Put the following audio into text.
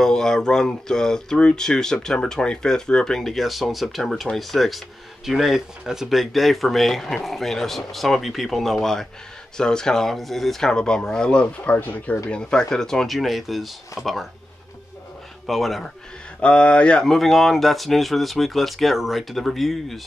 Will run through to September 25th, reopening to guests on September 26th. June 8th, that's a big day for me. You know, some of you people know why. So it's kind of a bummer. I love Pirates of the Caribbean. The fact that it's on June 8th is a bummer. But whatever. Yeah, moving on. That's the news for this week. Let's get right to the reviews.